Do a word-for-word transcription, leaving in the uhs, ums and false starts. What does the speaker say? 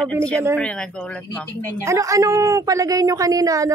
Binigyan na. Siyempre, nagulat, ma'am. Ano anong palagay nyo kanina? Ano?